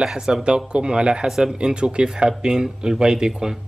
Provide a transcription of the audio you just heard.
على حسب ذوقكم وعلى حسب انتو كيف حابين البيض يكون.